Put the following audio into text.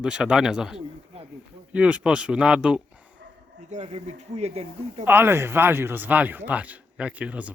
Do siadania, zobacz. Już poszły na dół. I teraz żeby twój jeden był, to Ale je walił, rozwalił, patrz, jakie.